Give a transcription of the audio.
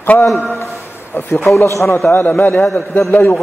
قال في قول الله سبحانه وتعالى: ما لهذا الكتاب لا.